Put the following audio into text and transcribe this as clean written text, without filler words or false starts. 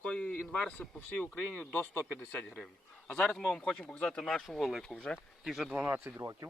Такої інверси по всій Україні до 150 гривень. А зараз ми вам хочемо показати нашу велику вже, якій вже 12 років.